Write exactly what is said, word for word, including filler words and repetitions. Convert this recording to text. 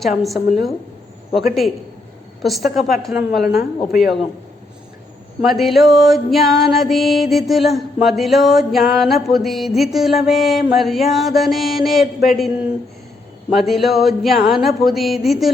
పాఠ్యాంశములు. ఒకటి, పుస్తక పఠనం వలన ఉపయోగం. మదిలో జ్ఞానదీధితుల మదిలో జ్ఞానపు దీధితులవే మర్యాదనే నేర్పడిన్. మదిలో జ్ఞానపు దీధితుల.